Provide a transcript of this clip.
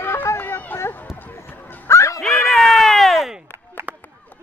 Sini!